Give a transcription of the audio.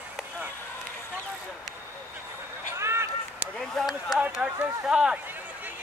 Again, jump start, third start.